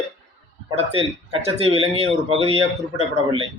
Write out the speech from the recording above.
படத்தில் கச்சத்தீவு இலங்கையின் ஒரு பகுதியாக குறிப்பிடப்படவில்லை.